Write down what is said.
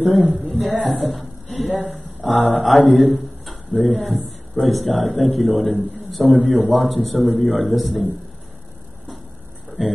Thing? Yes. Yes. I did. Yes. Praise God. Thank you, Lord. And some of you are watching, some of you are listening.